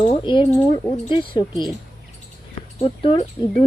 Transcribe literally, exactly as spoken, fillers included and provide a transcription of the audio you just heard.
এর মূল উদ্দেশ্য কী? উত্তর।